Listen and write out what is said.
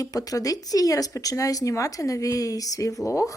І по традиції я розпочинаю знімати новий свій влог.